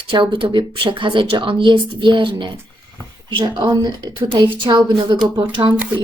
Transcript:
Chciałby Tobie przekazać, że on jest wierny, że on tutaj chciałby nowego początku i